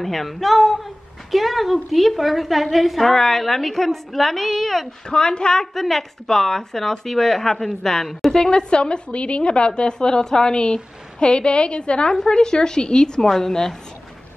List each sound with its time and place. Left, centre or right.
0.0 s a woman's voice: centre
5.1 s a woman's voice: left
5.8 s speech: centre
8.3 s a woman's voice: centre